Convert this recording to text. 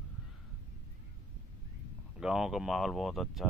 गांव का माहौल बहुत अच्छा।